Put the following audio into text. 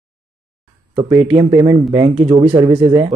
तो Paytm payment bank की जो भी सर्विसेज हैं।